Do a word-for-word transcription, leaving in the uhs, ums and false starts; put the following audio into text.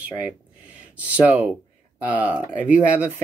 Right? So, uh, if you have a